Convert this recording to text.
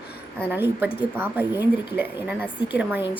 அதனால் இப்போதைக்கு பாப்பா ஏந்திரிக்கல. ஏன்னா நான் சீக்கிரமாக.